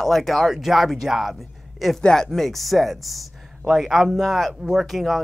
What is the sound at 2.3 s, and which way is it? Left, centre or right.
Speech, centre.